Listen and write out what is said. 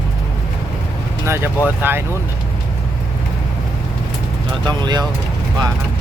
น่าจะบ่อทรายนู้นน่ะ เราต้องเลี้ยวขวา